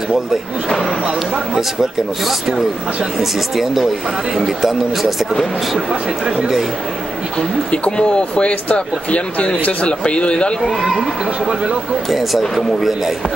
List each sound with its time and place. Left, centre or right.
1.0 s speech: right
3.2 s speech: centre
7.7 s speech: left
10.6 s speech: centre
11.4 s speech: right
12.1 s speech: centre